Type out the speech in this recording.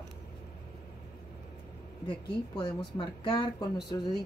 De aquí podemos marcar con nuestros deditos.